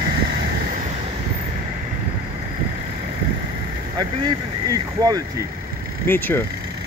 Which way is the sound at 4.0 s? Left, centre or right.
Centre.